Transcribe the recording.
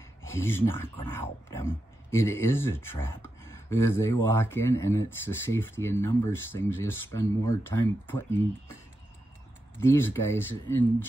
He's not going to help them. It is a trap. Because they walk in and it's the safety in numbers things. They spend more time putting these guys in.